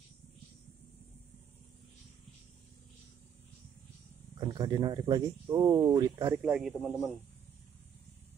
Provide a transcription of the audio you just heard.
Akankah dia narik lagi? Oh, ditarik lagi teman-teman.